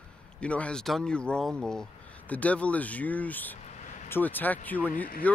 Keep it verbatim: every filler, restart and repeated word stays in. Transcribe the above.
you know, has done you wrong, or the devil is used to attack you, and you, you're